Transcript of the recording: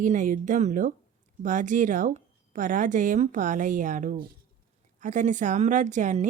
యుద్ధంలో బాజీరావ్ పరాజయం పాలయ్యాడు. అతని సామ్రాజ్యాన్ని.